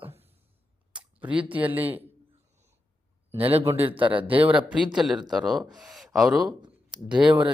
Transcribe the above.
ಪ್ರೀತಿಯಲ್ಲಿ ನೆಲೆಗೊಂಡಿರ್ತಾರೆ, ದೇವರ ಪ್ರೀತಿಯಲ್ಲಿರ್ತಾರೋ ಅವರು ದೇವರ.